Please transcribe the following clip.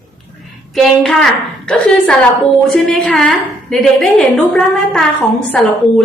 เก่งค่ะ ก็คือสระอูใช่ไหมคะ เด็กๆได้เห็นรูปร่างหน้าตาของสระอู